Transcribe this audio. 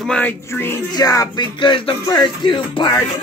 My dream job because the first two parts.